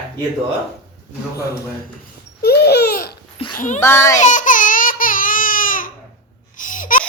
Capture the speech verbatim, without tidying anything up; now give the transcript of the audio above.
येतो हं. नको बाय. बाय.